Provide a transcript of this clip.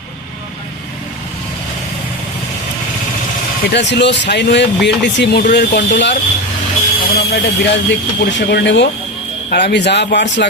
এটা ছিল sine wave BLDC মোটরের কন্ট্রোলার। এখন আমরা এটা বিরাজ দিয়ে একটু পরিষ্কার করে নেব। আর আমি যা পার্টস।